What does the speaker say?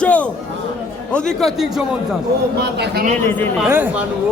অধিক 350। হ্যাঁ।